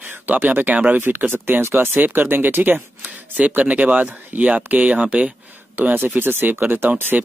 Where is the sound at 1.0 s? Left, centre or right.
Right.